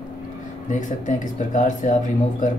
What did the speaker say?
देख सकते हैं किस प्रकार से आप रिमूव कर।